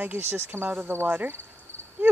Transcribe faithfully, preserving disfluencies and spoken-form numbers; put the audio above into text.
Maggie's just come out of the water.